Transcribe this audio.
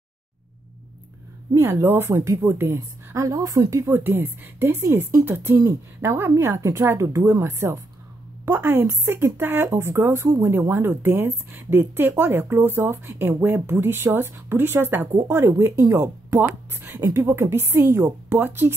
Me, I love when people dance. I love when people dance. Dancing is entertaining. Now, why me, I can try to do it myself. But I am sick and tired of girls who, when they want to dance, they take all their clothes off and wear booty shorts that go all the way in your butt, and people can be seeing your butt cheeks.